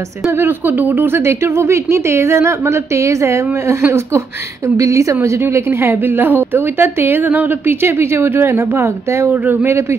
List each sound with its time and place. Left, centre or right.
0.3 s a woman's voice: right
9.3 s speech: right
9.7 s a woman's voice: right